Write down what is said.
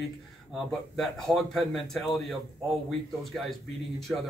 But that hog pen mentality of all week, those guys beating each other.